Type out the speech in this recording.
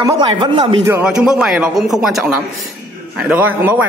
Mốc này vẫn là bình thường, nói chung mốc này nó cũng không quan trọng lắm. Đấy, được rồi, mốc này.